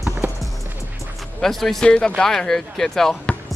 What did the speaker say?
Best 3 series, I'm dying out here if you can't tell.